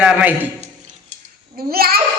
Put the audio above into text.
नाही ती. मी.